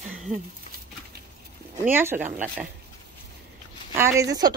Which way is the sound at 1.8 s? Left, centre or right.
Centre.